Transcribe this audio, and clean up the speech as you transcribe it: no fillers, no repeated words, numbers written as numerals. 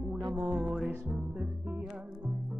Un amor especial.